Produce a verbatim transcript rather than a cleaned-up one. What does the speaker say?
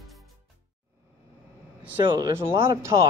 So, there's a lot of talk.